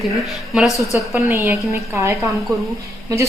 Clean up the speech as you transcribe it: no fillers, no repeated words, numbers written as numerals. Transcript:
मी मला सुचत पण नाही आहे की मी काय काम करू, म्हणजे.